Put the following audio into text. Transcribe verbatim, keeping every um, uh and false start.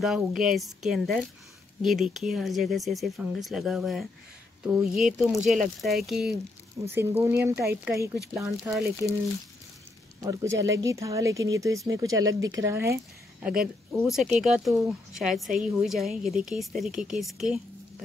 हो गया इसके अंदर। ये देखिए हर जगह से ऐसे फंगस लगा हुआ है। तो ये तो मुझे लगता है कि सिंगोनियम टाइप का ही कुछ प्लांट था, लेकिन और कुछ अलग ही था, लेकिन ये तो इसमें कुछ अलग दिख रहा है। अगर हो सकेगा तो शायद सही हो ही जाए। ये देखिए इस तरीके के इसके।